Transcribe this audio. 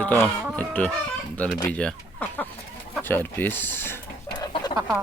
তো একটু তার বিজা 4 পিস।